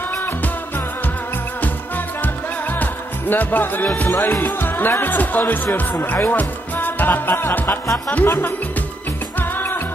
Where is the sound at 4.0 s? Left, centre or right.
Left.